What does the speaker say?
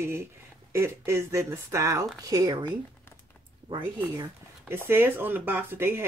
It is in the style Carrie right here. It says on the box that they